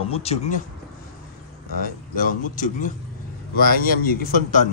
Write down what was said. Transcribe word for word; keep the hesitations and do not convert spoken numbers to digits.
Mút trứng nhá. Đấy, đều bằng mút trứng nhá. Và anh em nhìn cái phân tần.